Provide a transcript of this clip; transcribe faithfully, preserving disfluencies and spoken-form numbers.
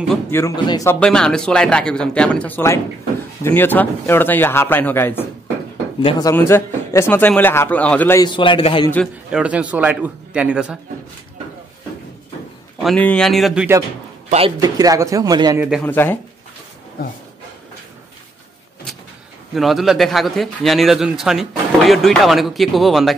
यो रुमको चाहिँ सबैमा हामीले सोलाइट राखेको छौँ। त्यहाँ पनि छ सोलाइट जुन यो छ, एउटा चाहिँ यो हाफ लाइन हो गाइज, देख्न सक्नुहुन्छ। यसमा चाहिँ मैले हाफ हजुरलाई सोलाइट देखाइदिन्छु। एउटा चाहिँ सोलाइट ऊ त्यहाँनिर छ। अनि यहाँनिर दुईटा पाइप देखिरहेको थियो, मैले यहाँनिर देखाउन चाहेँ जुन हजुरलाई देखाएको थिएँ। यहाँनिर जुन छ नि हो, यो दुईटा भनेको के को हो भन्दा।